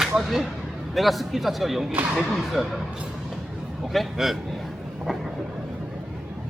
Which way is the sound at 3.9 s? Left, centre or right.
Centre.